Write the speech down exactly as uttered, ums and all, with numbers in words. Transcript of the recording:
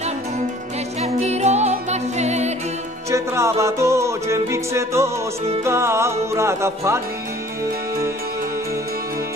Και τράβα το και μπήξε το στου καούρα τα φάνη.